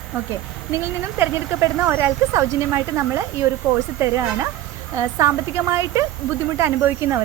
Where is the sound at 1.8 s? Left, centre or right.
Right.